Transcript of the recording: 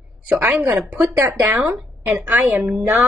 So I'm going to put that down, and I am not